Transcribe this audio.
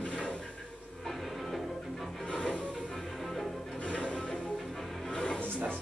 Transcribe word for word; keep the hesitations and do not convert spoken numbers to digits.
Was ist das?